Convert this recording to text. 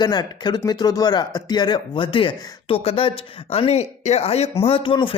ખેડૂત મિત્રો દ્વારા અત્યારે વધે તો કદાચ આની આ એક મહત્વનું.